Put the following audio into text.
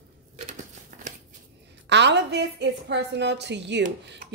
All of this is personal to you.